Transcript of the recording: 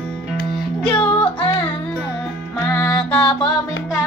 Yua mă kâo pơmĭn kơ